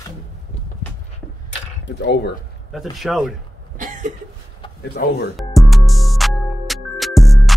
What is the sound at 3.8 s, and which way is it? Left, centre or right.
Cough, right.